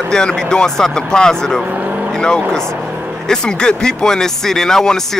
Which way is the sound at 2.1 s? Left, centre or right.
Centre.